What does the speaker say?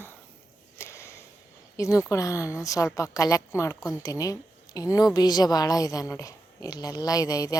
ಇದನ್ನು ಕೂಡ ನಾನು ಸ್ವಲ್ಪ ಕಲೆಕ್ಟ್ ಮಾಡ್ಕೊತೀನಿ. ಇನ್ನೂ ಬೀಜ ಭಾಳ ಇದೆ ನೋಡಿ, ಇಲ್ಲೆಲ್ಲ ಇದೆ. ಇದೆ.